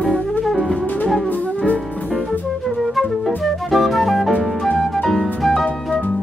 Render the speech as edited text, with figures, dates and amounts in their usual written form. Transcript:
(no speech)